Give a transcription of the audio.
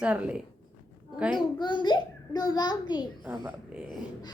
विसरले काय? बापरे.